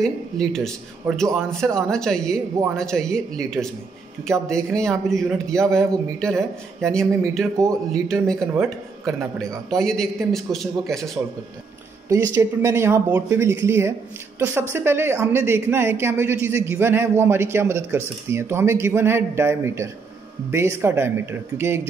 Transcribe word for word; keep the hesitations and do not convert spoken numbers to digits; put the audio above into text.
इन litres, और जो answer आना चाहिए वो आना चाहिए लीटर्स में, क्योंकि आप देख रहे हैं यहाँ पे जो यूनिट दिया हुआ है वो मीटर है, यानी हमें मीटर को लीटर में कन्वर्ट करना पड़ेगा। तो आइए देखते हैं हम इस क्वेश्चन को कैसे सॉल्व करते हैं। तो ये स्टेटमेंट मैंने यहाँ बोर्ड पे भी लिख ली है। तो सबसे पहले हमने देखना है कि हमें जो चीज़ें गिवन है वो हमारी क्या मदद कर सकती हैं। तो हमें गिवन है डायमीटर, बेस का डायमीटर, क्योंकि एक।